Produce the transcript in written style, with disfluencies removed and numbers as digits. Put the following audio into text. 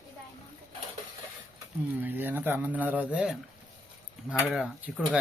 ఇది అయినాక అన్నం తిన్న తర్వాతే మామిడి చిక్కుడుకాయ.